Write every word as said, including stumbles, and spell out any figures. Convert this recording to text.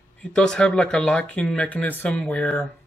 It does have like a locking mechanism where